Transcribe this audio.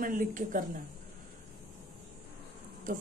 लिख के करना है। तो।